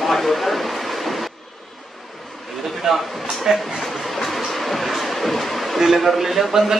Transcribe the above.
ले ले, कर ले, ले, बंद कर।